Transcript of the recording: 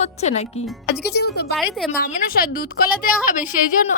হচ্ছে নাকি। আজকে যেহেতু বাড়িতে মা মনসার দুধ কলা দেওয়া হবে, সেই জন্য।